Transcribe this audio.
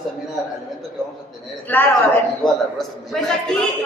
También al evento que vamos a tener este Claro, a ver. Domingo a la WrestleMania. Pues aquí.